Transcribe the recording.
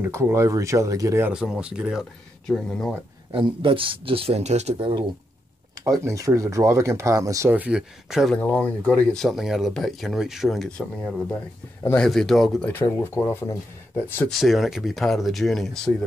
To crawl over each other to get out if someone wants to get out during the night. And that's just fantastic, that little opening through to the driver compartment. So if you're travelling along and you've got to get something out of the back, you can reach through and get something out of the back. And they have their dog that they travel with quite often, and that sits there, and it can be part of the journey and see the